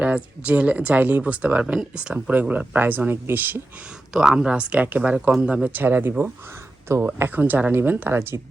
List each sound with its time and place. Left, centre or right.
0.0 s speech: centre
4.1 s speech: centre; by 6.1 s right
6.1 s speech: right